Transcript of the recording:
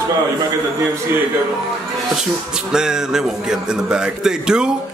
You might get the DMCA, Kevin. But you, man, they won't get in the bag. If they do,